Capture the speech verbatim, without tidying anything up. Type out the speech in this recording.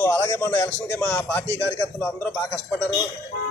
అలాగే మన ఎలక్షన్కి మా పార్టీ కార్యకర్తలు అందరూ బాగా కష్టపడ్డారు.